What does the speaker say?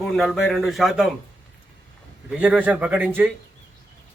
42% reservation ప్రకటించి.